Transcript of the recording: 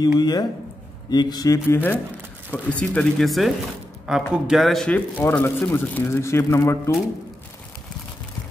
हुई है, एक शेप ये है। तो इसी तरीके से आपको 11 शेप और अलग से मिल सकती है, जैसे शेप नंबर 2।